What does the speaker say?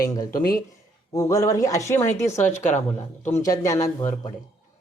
तुम्ही गुगलवर ही अशी माहिती सर्च करा मुलांना, तुमच्या ज्ञानात भर पडेल.